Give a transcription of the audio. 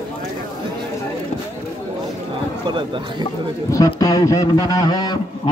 27 run बना है।